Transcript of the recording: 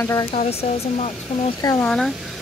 Direct Auto Sales in Mocksville, North Carolina.